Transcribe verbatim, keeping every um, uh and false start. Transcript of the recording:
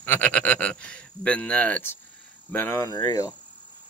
Been nuts. Been unreal.